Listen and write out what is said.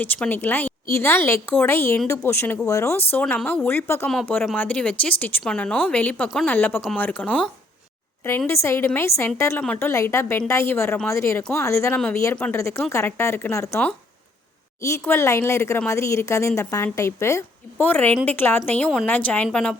Stitch பண்ணிக்கலாம். இதுதான் லெக்கோட end போர்ஷனுக்கு வரும். ஸோ நம்ம உள்பக்கமாக போகிற மாதிரி வச்சு ஸ்டிச் பண்ணணும். வெளிப்பக்கம் நல்ல பக்கமாக இருக்கணும். ரெண்டு சைடுமே சென்டரில் மட்டும் லைட்டாக பெண்டாகி வர்ற மாதிரி இருக்கும். அதுதான் நம்ம வியர் பண்ணுறதுக்கும் கரெக்டாக இருக்குன்னு அர்த்தம். ஈக்குவல் லைனில் இருக்கிற மாதிரி இருக்காது இந்த பேண்ட் டைப்பு. இப்போது ரெண்டு கிளாத்தையும் ஒன்றா ஜாயின் பண்ண.